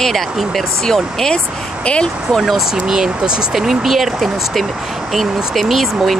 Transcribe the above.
Inversión es el conocimiento. Si usted no invierte en usted mismo, en